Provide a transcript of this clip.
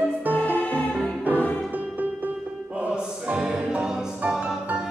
A sailor's.